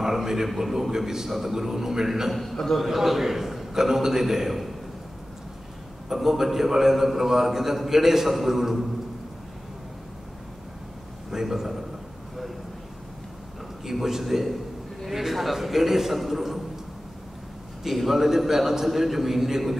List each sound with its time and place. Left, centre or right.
0.0 s a sound: centre
0.6 s a man's voice: centre
2.5 s a man's voice: centre
2.8 s a man's voice: centre
3.7 s a man's voice: centre
6.0 s a man's voice: centre
11.4 s a man's voice: centre
13.8 s a man's voice: centre
15.0 s a sound: centre
17.8 s a man's voice: centre